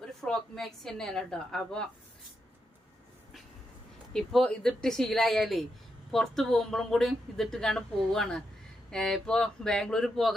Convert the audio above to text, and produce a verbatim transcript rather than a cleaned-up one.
ഒരു frock maxi തന്നെയാണ് കേട്ടോ. അപ്പോൾ ഇപ്പോൾ ഇതിട്ട് ശീലമായാലേ പുറത്ത് പോകുമ്പോഴും കൂടി ഇതിട്ട് കണ്ട് പോവാണ്. ഇപ്പോൾ ബാംഗ്ലൂർ പോകാൻ.